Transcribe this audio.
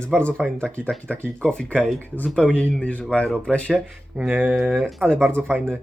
Jest bardzo fajny taki coffee cake, zupełnie inny niż w Aeropressie, ale bardzo fajny.